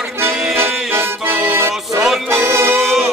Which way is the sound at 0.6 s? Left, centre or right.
Right.